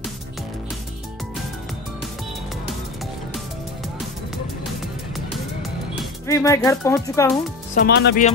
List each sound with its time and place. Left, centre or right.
6.2 s speech: centre
7.7 s speech: left